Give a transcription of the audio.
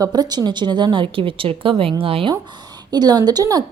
அப்புறம் சின்ன சின்னதாக நறுக்கி வச்சுருக்க வெங்காயம். இதில் வந்துட்டு நான்